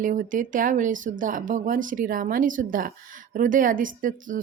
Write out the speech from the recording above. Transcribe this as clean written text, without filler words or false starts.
होते, त्यावेळेसुद्धा भगवान श्रीरामाने सुद्धा हृदयाधिस्थ.